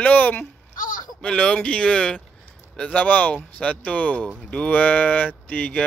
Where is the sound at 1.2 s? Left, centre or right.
Centre.